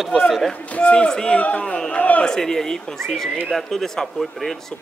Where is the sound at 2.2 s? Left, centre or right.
Centre.